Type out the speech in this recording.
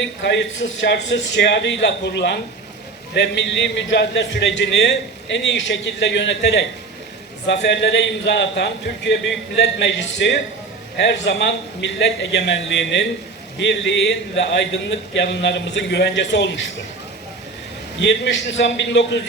Kayıtsız şartsız şiarıyla kurulan ve milli mücadele sürecini en iyi şekilde yöneterek zaferlere imza atan Türkiye Büyük Millet Meclisi her zaman millet egemenliğinin, birliğin ve aydınlık yarınlarımızın güvencesi olmuştur. 23 Nisan 1900.